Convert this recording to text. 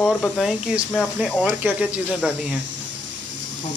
और बताएं कि इसमें आपने और क्या क्या चीज़ें डाली हैं।